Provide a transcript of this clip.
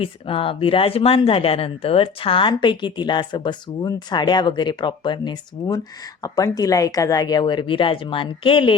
विराजमान झाल्यानंतर छानपैकी तिला असं बसवून, साड्या वगैरे प्रॉपर नेसवून आपण तिला एका जाग्यावर विराजमान केले.